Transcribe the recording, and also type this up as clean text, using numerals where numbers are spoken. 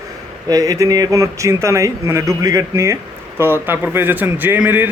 এতে নিয়ে কোনো চিন্তা নেই, মানে ডুপ্লিকেট নিয়ে। তো তারপর পেয়ে যাচ্ছেন জে মেরির।